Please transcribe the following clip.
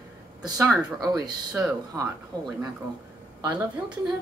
The summers were always so hot. Holy mackerel. I love Hilton Head.